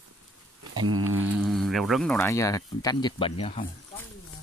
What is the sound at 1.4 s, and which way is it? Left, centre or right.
Speech, centre.